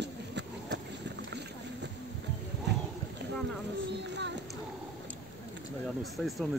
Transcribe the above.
Kiwamy Anusi. No Janusz, z tej strony.